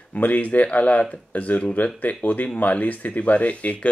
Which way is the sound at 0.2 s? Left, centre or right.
Left.